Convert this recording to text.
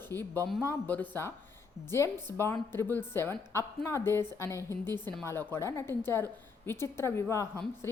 Bomma Borosa, James Bond 777, Apna Desh అనే హిందీ సినిమాలో కూడా నటించారు. విచిత్ర వివాహం, శ్రీ.